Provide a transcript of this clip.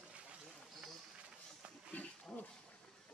(no speech)